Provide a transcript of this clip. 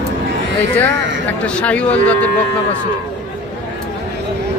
এইটা একটা শাহিওয়াল জাতের বকনা বাছুর।